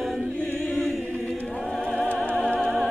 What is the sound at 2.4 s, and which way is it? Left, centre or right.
Music, left.